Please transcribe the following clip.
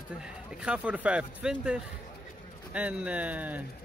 Ik ga voor de 25 en.